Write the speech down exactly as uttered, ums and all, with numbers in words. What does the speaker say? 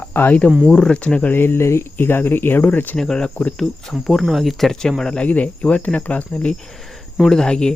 ಆಯ್ದ ಮೂರು ರಚನೆಗಳಲ್ಲಿ ಈಗಾಗಲೇ ಎರಡು ರಚನೆಗಳ ಕುರಿತು ಸಂಪೂರ್ಣವಾಗಿ ಚರ್ಚೆ ಮಾಡಲಾಗಿದೆ. ಇವತ್ತಿನ ಕ್ಲಾಸ್ನಲ್ಲಿ ನೋಡಿದ ಹಾಗೆ.